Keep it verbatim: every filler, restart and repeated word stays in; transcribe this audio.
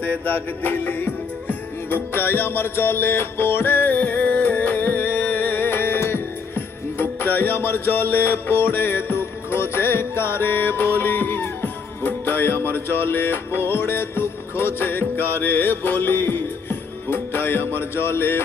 দাগ দিলি, বুকটাই আমার জলে পড়ে, বুকটাই আমার জলে পড়ে, দুঃখ যে কারে বলি, বুকটাই আমার জলে পড়ে, দুঃখ যে কারে বলি, বুকটাই আমার জলে।